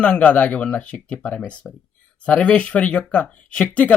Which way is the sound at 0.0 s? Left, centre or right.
Centre.